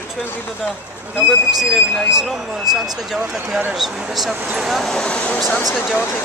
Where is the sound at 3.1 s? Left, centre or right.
Centre.